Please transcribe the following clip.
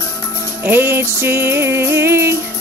AHG.